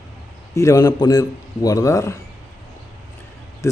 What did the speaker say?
Y le van a poner guardar.